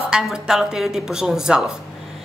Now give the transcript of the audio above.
En vertel het tegen die persoon zelf.